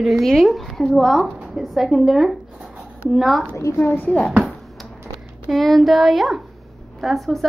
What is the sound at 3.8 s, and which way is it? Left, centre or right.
Speech, left.